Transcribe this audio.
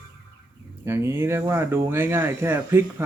อย่างนี้เรียกว่าดูง่ายๆ แค่พลิก